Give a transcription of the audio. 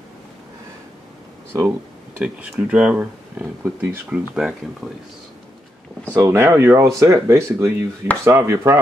So you take your screwdriver and put these screws back in place. So now you're all set. Basically, you've solved your problem.